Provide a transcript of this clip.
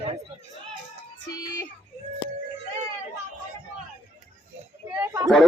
ছি।